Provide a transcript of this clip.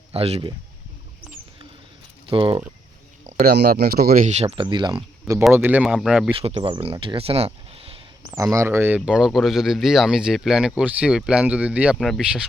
আসবে। তো আমরা আপনাকে ছোটো করে হিসাবটা দিলাম, তো বড় দিলে আপনারা বিশ্বাস করতে পারবেন না, ঠিক আছে না? আমার ওই বড় করে যদি দিই, আমি যে প্ল্যানে করছি ওই প্ল্যান যদি দিই আপনারা বিশ্বাস।